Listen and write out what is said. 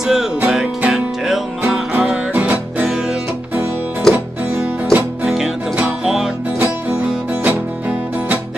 So I can't tell my heart there. I can't tell my heart.